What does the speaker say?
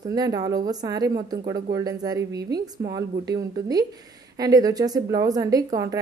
And all over sari మొత్తం కూడా golden zari weaving, small బూటీ ఉంటుంది. అండ్ ఇది వచ్చేసి బ్లౌజ్ అండి. కాంట్రాస్ట్.